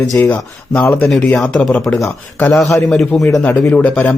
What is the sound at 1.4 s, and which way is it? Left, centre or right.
Speech, centre.